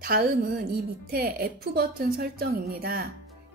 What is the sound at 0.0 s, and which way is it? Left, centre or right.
A woman's voice, right.